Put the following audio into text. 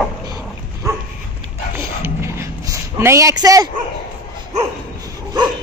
नहीं एक्सेल।